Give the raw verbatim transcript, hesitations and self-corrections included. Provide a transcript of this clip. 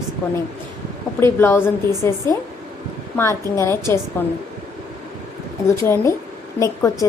చేసుకొని ఇప్పుడు ఈ బ్లౌజ్ని తీసేసి మార్కింగ్ అనేది చేసుకోండి. ఇది చూడండి, నెక్ వచ్చేసి.